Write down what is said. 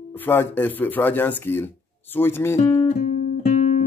Phrygian scale. So it means.